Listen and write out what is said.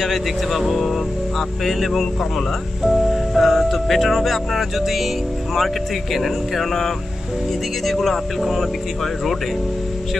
জায়গায় দেখতে পাবো আপেল এবং কমলা। তো বেটার হবে আপনারা যদি মার্কেট থেকে কেনেন, কেননা এদিকে যেগুলো আপেল কমলা বিক্রি হয় রোডে,